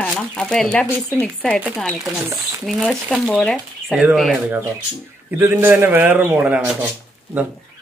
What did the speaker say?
വേണം. അപ്പൊ എല്ലാ പീസും മിക്സ് ആയിട്ട് കാണിക്കുന്നുണ്ട്. നിങ്ങളിഷ്ടം പോലെ ഏത് വേണേ എടുക്കാം കേട്ടോ. ഇത് ഇതിന്റെ തന്നെ വേറൊരു മോഡലാണ് കേട്ടോ. ഇതാ.